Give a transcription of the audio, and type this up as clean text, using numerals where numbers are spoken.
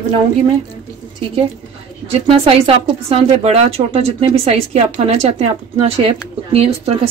बनाऊंगी मैं, ठीक है। जितना साइज़ आपको पसंद है, बड़ा छोटा, जितने भी साइज़ की आप खाना चाहते हैं आप उतना शेप, उतनी उस तरह का।